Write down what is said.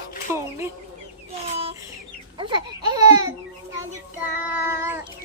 ഉണ്ണി.